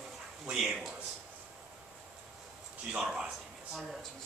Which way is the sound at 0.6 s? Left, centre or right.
Centre.